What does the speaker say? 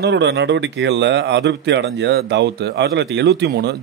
மன்னரோட நடவடிக்கைகளில் அதிருப்தி அடைஞ்ச தாவூத் 1973.